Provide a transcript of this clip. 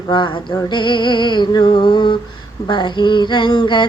ಬಾದೊಡೇನು ಬಹಿರಂಗ.